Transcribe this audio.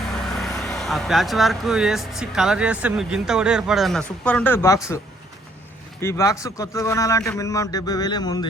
ఆ patch work చేసి colour చేస్తే మీకు ఇంత కూడా ఏర్పడదు అన్న. సూపర్ ఉంటుంది బాక్స్. ఈ బాక్స్ కొత్తది కొనాలంటే మినిమం 70,000 ఏమో ఉంది.